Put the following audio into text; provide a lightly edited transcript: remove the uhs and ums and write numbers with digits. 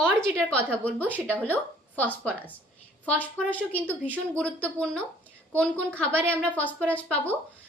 যেটার কথা বলবো সেটা হলো ফসফরাস। ফসফরাসও কিন্তু ভীষণ গুরুত্বপূর্ণ। কোন কোন খাবারে আমরা ফসফরাস পাবো?